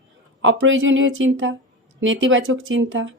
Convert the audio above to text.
অপ্রয়োজনীয় চিন্তা, নেতিবাচক চিন্তা।